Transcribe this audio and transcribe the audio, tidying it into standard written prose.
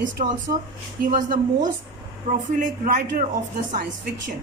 Also, he was the most prolific writer of the science fiction.